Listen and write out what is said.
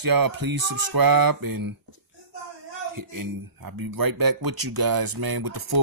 Y'all, please subscribe, and I'll be right back with you guys, man, with the full.